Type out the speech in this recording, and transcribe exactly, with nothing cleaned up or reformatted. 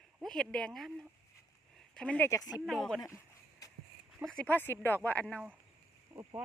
อุ้ยเห็ดแดงงามเนาะใครมันได้จากสิบดอกเนาะมันสิพอสิบดอกว่าอันเนา โอ้พอ